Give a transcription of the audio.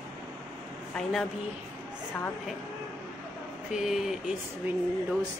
आईना भी साफ है। फिर इस विंडो से।